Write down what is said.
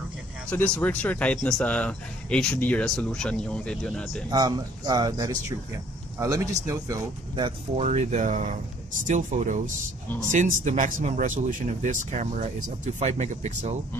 So this works, sir, kahit nasa HD resolution yung video natin. That is true, yeah. Let me just note though that for the still photos, since the maximum resolution of this camera is up to 5 megapixel,